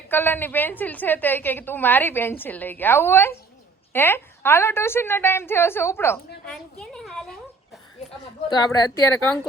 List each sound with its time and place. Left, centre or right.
0.1 s a woman's voice: centre
6.4 s a sound: centre
8.2 s a woman's voice: centre